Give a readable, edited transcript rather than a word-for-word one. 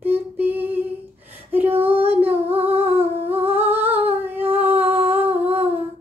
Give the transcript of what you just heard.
पे रोना आया।